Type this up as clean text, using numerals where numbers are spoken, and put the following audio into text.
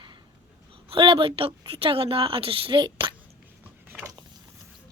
헐레벌떡 쫓아가다 아저씨를 탁.